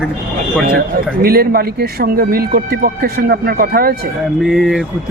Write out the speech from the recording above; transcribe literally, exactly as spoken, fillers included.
করেছে তাই। মিলের মালিকের সঙ্গে, মিল কর্তৃপক্ষের সঙ্গে আপনার কথা হয়েছে? হ্যাঁ, মেয়ে।